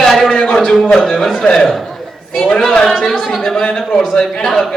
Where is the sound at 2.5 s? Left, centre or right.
Centre.